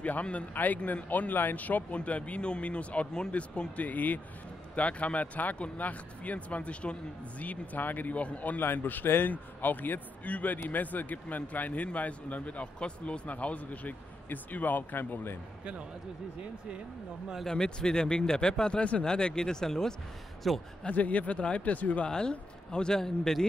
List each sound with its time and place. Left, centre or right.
0.0 s speech: left
0.8 s speech: left
3.1 s speech: centre
3.3 s speech: left
8.6 s speech: left
9.3 s speech: left
17.5 s speech: centre
20.4 s a man's voice: centre
20.9 s speech: left
22.0 s speech: left